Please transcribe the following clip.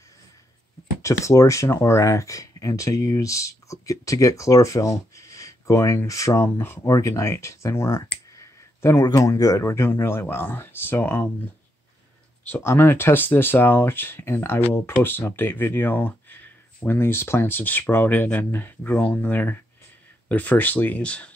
to flourish in ORAC and to get chlorophyll going from Orgonite, then we're going good. We're doing really well. So I'm going to test this out, and I will post an update video when these plants have sprouted and grown their first leaves.